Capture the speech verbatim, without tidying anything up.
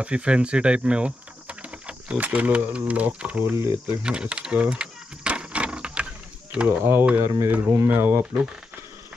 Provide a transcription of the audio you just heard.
काफ़ी fancy type में हो। तो चलो लॉक खोल लेते हैं इसका। चलो आओ यार मेरे रूम में आओ आप लोग।